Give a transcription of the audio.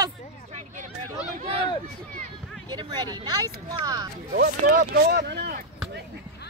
Just trying to get him ready. Get him ready. Nice block. Go up, go up, go up.